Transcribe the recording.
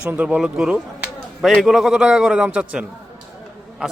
সুন্দর বলদ গরু। ভাই, এগুলো কত টাকা করে দাম চাচ্ছেন?